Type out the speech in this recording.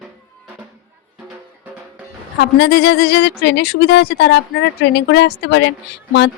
আপনাদের যাদের যাদের ট্রেনের সুবিধা আছে তারা আপনারা ট্রেনে করে আসতে পারেন। মাত্র।